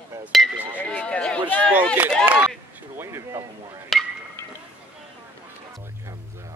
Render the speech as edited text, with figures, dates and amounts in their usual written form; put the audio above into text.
There you go. Would have spoke it. Should have waited a couple more innings. It comes out.